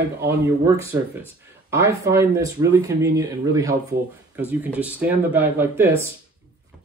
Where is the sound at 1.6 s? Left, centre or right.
Centre.